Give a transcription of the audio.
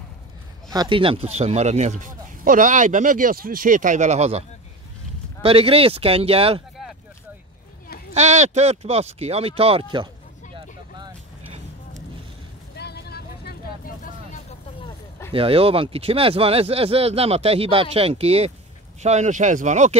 Hát így nem tudsz fennmaradni. Az. Oda állj be mögé, azt sétálj vele haza. Pedig rézkengyel. Eltört baszki, ami tartja. Ja, jó van kicsim, ez van, ez nem a te hibád senki. Sajnos ez van. Oké.